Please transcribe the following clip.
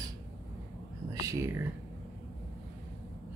And the shear.